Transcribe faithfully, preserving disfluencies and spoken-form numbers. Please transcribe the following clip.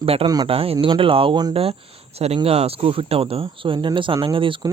Better అనమాట. ఎందుకంటే లావుగా ఉంటే సరిగ్గా స్క్రూ ఫిట్ అవ్వదు. సో ఏంటంటే సన్నంగా తీసుకుని.